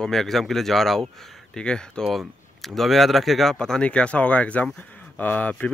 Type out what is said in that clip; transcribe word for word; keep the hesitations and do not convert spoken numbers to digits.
तो मैं एग्ज़ाम के लिए जा रहा हूँ, ठीक है। तो दुआ में याद रखिएगा, पता नहीं कैसा होगा एग्ज़ाम।